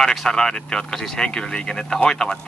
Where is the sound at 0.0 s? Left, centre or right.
Centre.